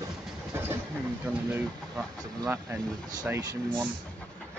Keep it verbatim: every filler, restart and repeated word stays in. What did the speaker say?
I'm going to move up to that end of the station one.